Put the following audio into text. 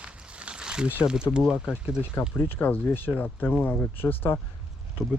Oczywiście, aby to była jakaś kiedyś kapliczka z 200 lat temu, nawet 300, to by